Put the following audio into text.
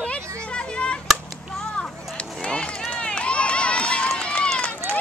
There we go.